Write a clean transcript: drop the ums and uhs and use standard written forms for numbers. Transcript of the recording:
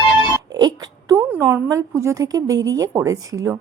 একটু নর্মাল পুজো থেকে বেরিয়ে করেছিল।